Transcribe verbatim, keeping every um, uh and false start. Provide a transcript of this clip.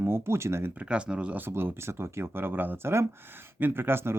Путіна. Він прекрасно роз- особливо після того, як його переобрали царем, він прекрасно.